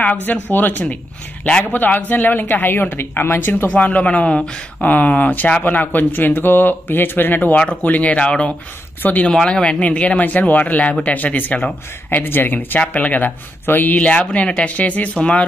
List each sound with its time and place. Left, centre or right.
0.2 s a man's voice: left
3.7 s speech: left
4.8 s a man's voice: left
9.0 s a man's voice: left
9.3 s speech: centre
9.7 s a man's voice: left
12.2 s speech: left
12.8 s a man's voice: left
14.0 s speech: left